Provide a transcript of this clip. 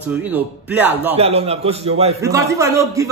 To, you know, play along. Play along now because she's your wife. Because if I don't give